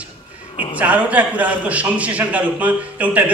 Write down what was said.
यी चारवटा कुराहरूको संश्लेषणका रूपमा एउटा।